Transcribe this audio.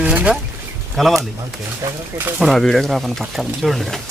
విధంగా కలవాలి. వీడియోగ్రాఫర్ పక్కన. చూడండి.